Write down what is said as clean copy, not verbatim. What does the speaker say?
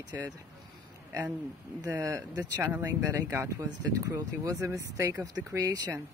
And the channeling that I got was that cruelty was a mistake of the creation.